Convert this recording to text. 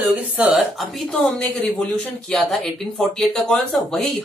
Sir अभी तो हमने एक रिवोल्यूशन किया था 1848 का, कौन सा? वही।